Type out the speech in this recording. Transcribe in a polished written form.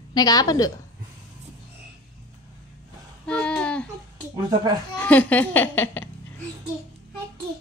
Naik apa, Nduk? Ah. Udah capek.